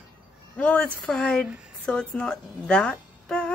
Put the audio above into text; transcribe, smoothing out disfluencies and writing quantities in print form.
Well, it's fried, so it's not that bad.